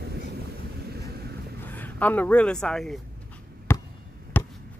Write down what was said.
I'm the realest out here.